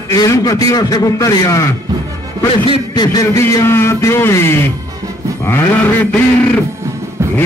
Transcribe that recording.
Educativa Secundaria, presentes el día de hoy para rendir.